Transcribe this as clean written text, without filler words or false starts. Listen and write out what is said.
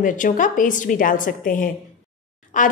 मिर्चों का पेस्ट भी डाल सकते हैं।